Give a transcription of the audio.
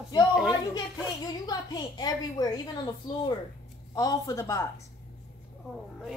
Yo, how you get paint? Yo, you got paint everywhere, even on the floor. All for the box. Oh, man.